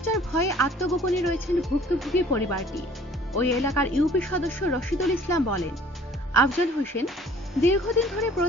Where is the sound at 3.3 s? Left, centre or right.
Centre.